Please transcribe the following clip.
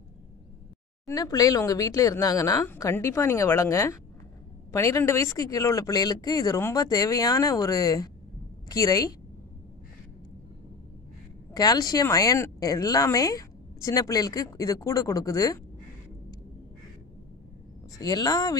சின்ன பிள்ளைகள் உங்கள் வீட்டில் இருந்தாங்கன்னா கண்டிப்பாக நீங்கள் வளங்க. 12 வயசுக்கு கீழே உள்ள பிள்ளைகளுக்கு இது ரொம்ப தேவையான ஒரு கீரை. கால்சியம், அயன் எல்லாமே சின்ன பிள்ளைகளுக்கு இது கூட கொடுக்குது. எல்லா.